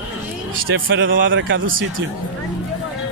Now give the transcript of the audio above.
Isto é a Feira da Ladra cá do sítio.